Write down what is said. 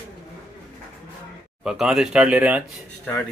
कहाँ से स्टार्ट ले रहे हैं आज? स्टार्ट।